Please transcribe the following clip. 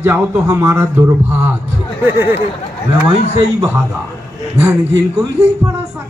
जाओ तो हमारा दुर्भाग्य। मैं वहीं से ही भागा, मैंने कि इनको भी नहीं पढ़ा सकता।